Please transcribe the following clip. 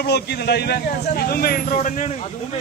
Block ചെയ്തിട്ടുണ്ട്. ഇതും main road തന്നെയാണ്.